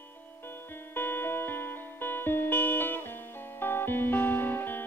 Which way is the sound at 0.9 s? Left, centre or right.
Left.